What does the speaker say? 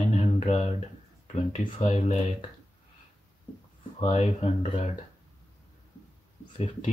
925 lakh 550.